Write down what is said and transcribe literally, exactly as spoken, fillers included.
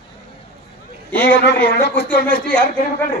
ಈಗ ನೋಡ್ರಿ, ಎರಡು ಕುಸ್ತಿ ಒಮ್ಮೆ ಅಷ್ಟು ಯಾರು ಕರಿಬೇಕಲ್ರಿ?